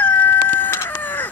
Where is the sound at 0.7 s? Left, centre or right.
Left.